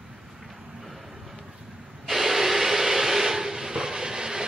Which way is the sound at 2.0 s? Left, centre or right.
Centre.